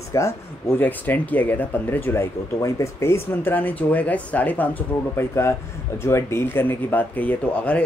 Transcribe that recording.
का वो जो एक्सटेंड किया गया था 15 जुलाई को। तो वहीं पे स्पेस मंत्रा ने जो है गाइस 550 करोड़ रुपए का जो है डील करने की बात कही है। तो अगर